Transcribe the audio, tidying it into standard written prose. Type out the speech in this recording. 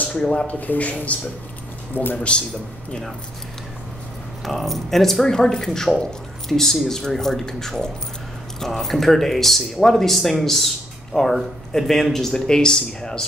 Industrial applications, but we'll never see them, you know. And it's very hard to control. DC is very hard to control compared to AC. A lot of these things are advantages that AC has.